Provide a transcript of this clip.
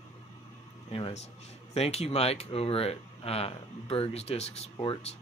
Anyways, thank you, Mike, over at Berg's Disc Sports.